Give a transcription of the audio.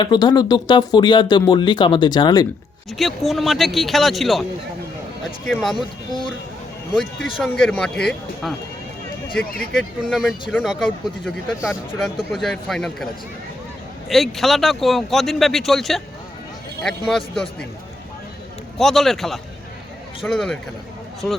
প্রধান উদ্যোক্তা ফরিয়াদ মল্লিক আমাদের জানালেন। আজকে কোন মাঠে কি খেলা ছিল? আজকে মামুদপুর মৈত্রী সংঘের মাঠে যে ক্রিকেট টুর্নামেন্ট ছিল, নকআউট প্রতিযোগিতা, তার চূড়ান্ত পর্যায়ের ফাইনাল খেলা ছিল। এই খেলাটা কদিন ব্যাপী চলছে? 1 মাস 10 দিন। ক দলের খেলা? 16 দলের খেলা। 16।